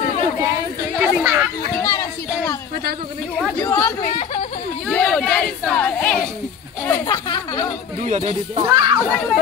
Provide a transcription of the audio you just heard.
You ugly. You your daddy's son. Do your daddy.